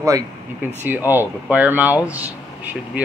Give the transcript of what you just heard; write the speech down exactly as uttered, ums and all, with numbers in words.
Like you can see, oh, the fire mouths should be.